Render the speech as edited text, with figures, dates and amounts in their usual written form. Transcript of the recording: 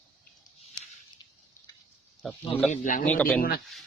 ครับนี่ก็เป็น